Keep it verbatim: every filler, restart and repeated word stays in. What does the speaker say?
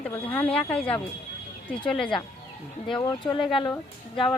তো বলছে, হ্যাঁ, আমি একাই যাব, তুই চলে যা। দিয়ে ও চলে গেল। যাওয়ার।